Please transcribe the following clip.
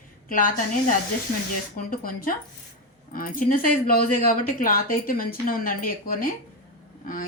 Cloth అనేది adjustment చేసుకుంటూ కొంచెం చిన్న సైజ్ బ్లౌజే కాబట్టి క్లాత్ అయితే మంచిగా ఉందండి, ఎక్కువనే.